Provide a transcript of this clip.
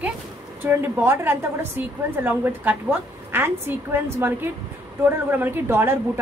Okay, చూడండి, border అంతా కూడా sequence along with cut work and sequence మనకి టోటల్ కూడా మనకి డాలర్ బూటా.